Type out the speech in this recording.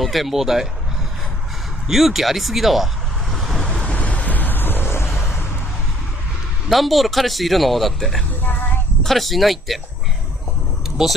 展望台。勇気ありすぎだわ。段ボール彼氏いるの？だって。彼氏いないって。募集。